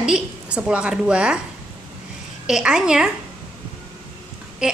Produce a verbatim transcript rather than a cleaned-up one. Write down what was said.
Tadi sepuluh akar dua, E A-nya E.